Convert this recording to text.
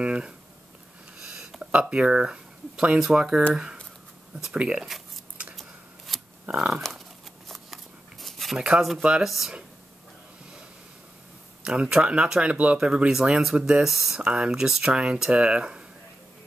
Up your Planeswalker. That's pretty good. Mycosynth Lattice. I'm not trying to blow up everybody's lands with this. I'm just trying to